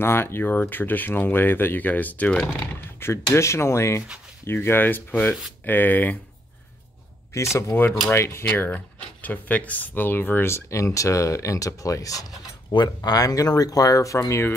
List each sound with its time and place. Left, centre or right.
0.0 s speech: left; by 2.5 s centre
3.0 s speech: left
7.3 s speech: left
10.5 s speech: left
12.7 s speech: left